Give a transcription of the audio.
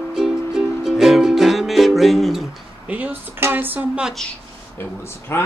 Every time it rained, I used to cry so much. It was a cry.